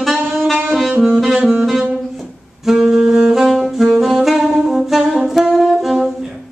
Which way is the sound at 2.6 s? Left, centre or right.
Centre.